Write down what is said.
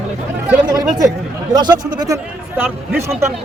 ছেলে মেয়ে ফেলছে। দর্শক শুনতে পেয়েছেন, তার নিঃসন্তান।